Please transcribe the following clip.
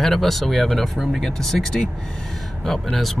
Ahead of us, so we have enough room to get to 60. Oh, and as